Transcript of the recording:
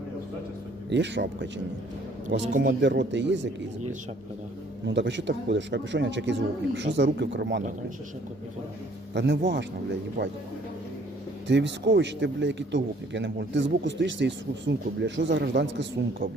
Є шапка чи ні? У вас командир роти є якийсь, блядь? Есть шапка, да. Ну так а що так ходиш? В капюшоні чи якийсь гопник? Що за руки в карманах, блядь? Потому что шапку потерял. Та не важно, блядь, їбать. Ти військовий чи ти, блядь, який то гопник, я не можу. Ти збоку стоїш з цією сумкою, блядь, що за гражданська сумка, блядь?